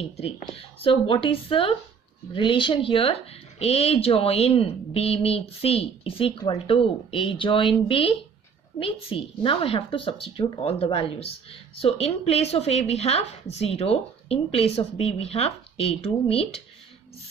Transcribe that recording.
A3. So what is the relation here? A join B meet C is equal to A join B meet C. Now I have to substitute all the values. So in place of A we have 0, in place of B we have A2 meet